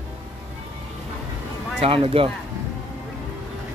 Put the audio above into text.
Time to go.